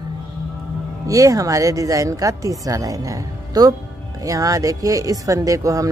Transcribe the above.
ये हमारे डिज़ाइन का तीसरा लाइन है। तो यहाँ देखिए इस फंदे को हम।